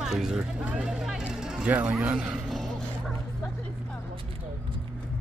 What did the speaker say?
Laser Gatling gun.